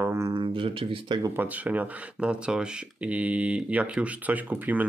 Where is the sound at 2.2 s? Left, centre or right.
Right.